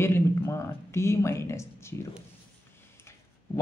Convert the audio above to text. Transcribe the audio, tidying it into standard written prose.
லிமிட்மா t minus 0.